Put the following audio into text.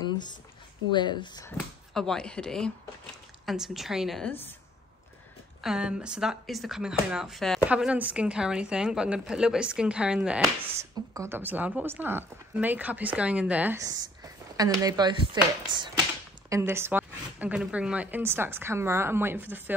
With a white hoodie and some trainers. So that is the coming home outfit. Haven't done skincare or anything, but I'm gonna put a little bit of skincare in this. Oh God, that was loud. What was that? Makeup is going in this, and then they both fit in this one. I'm gonna bring my Instax camera. I'm waiting for the film.